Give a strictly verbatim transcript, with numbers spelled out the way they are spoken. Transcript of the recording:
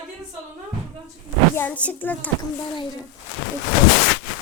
Gelin salona, buradan çıkın. Yanlışlıkla takımdan ayrıldım.